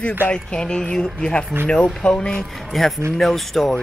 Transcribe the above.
If you buy candy, you have no pony, you have no story.